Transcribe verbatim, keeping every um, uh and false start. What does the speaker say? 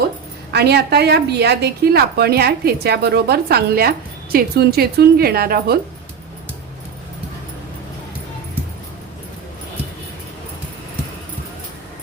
आणि आता या बिया देखील आपण या ठेच्याबरोबर चांगल्या चेचून चेचून घेणार आहोत.